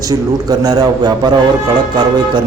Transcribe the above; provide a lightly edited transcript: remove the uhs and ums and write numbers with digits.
लूट करणाऱ्या व्यापाऱ्यावर कडक कारवाई.